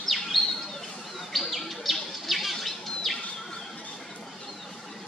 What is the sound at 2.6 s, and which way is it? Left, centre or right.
Bird, centre.